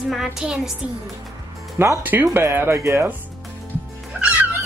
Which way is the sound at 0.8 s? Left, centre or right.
Centre.